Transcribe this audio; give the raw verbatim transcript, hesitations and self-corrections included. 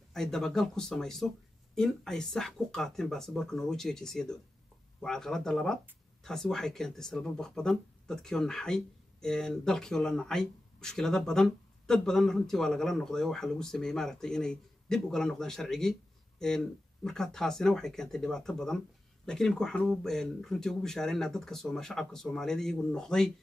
Ay dabagal ku samayso in ay sax ku qaateen baasaboorka Norwejiga jinsiyadooda. Waa carqaladda labaad. Taasi waxay keentay salbabaq badan, dadkiioo naxay, dalkiioo la nacay, mushkilado badan. Dad badanna runtii waa lagala noqday oo waxaa lagu sameeyey maaragtay inay dib ugala noqdeen sharcigii. Marka taasina waxay keentay dhibaato badan. Laakiin imika waxaan runtii ugu bishaareynaa dadka Sooma shacabka Soomaaliyeed iyagu noqday.